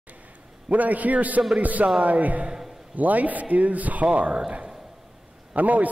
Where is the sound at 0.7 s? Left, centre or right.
Right.